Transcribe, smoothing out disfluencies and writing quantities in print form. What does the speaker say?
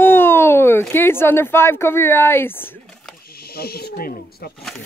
Oh, kids under 5, cover your eyes. Stop the screaming. Stop the screaming.